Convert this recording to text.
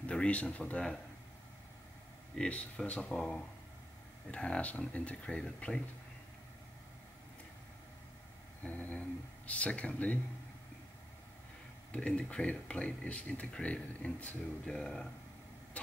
The reason for that is, first of all, it has an integrated plate, and secondly, the integrated plate is integrated into the